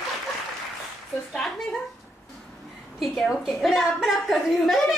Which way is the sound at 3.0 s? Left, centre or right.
Centre.